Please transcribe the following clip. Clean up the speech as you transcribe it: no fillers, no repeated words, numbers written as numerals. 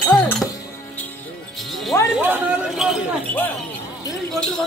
ஓடி. நீ கொண்டு.